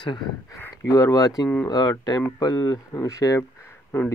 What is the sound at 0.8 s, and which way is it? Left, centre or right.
Speech, left.